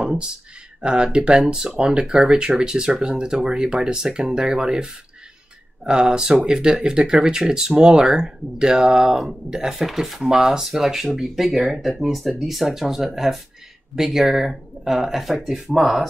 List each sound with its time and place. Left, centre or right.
0.0 s speech: centre
5.9 s speech: centre